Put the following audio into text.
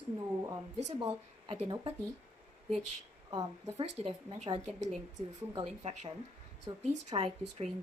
No visible adenopathy, which the first two that I've mentioned can be linked to fungal infection. So please try to strain